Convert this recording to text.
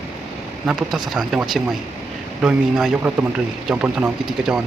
ณ พุทธสถานจังหวัดเชียงใหม่ โดยมีนายกรัฐมนตรี จอมพลถนอม กิตติขจร